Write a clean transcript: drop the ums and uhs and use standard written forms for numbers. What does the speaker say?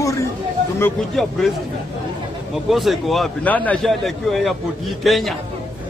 Tumekujia president. Makosa iko wapi? Nani ashalakiwa airport hii Kenya?